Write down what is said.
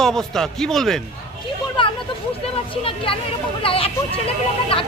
অবস্থা, কি বলবেন? কি বলবো, আমরা তো বুঝতে পারছি না কেন এরকম হলো। এত ছেলেপেলে আমরা।